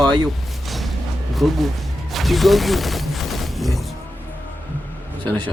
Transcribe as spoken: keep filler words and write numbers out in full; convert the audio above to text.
Hayop. Gago. Gago. Yes. Sana siya?